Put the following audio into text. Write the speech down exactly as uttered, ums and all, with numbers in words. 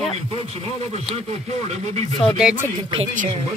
And folks from all over Central Florida will be So they're taking pictures.